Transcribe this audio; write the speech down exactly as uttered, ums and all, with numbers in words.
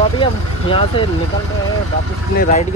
अभी हम यहाँ से निकल रहे हैं वापस अपने राइड।